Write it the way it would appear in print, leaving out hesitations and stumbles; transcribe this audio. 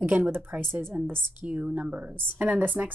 Again, with the prices and the SKU numbers. And then this next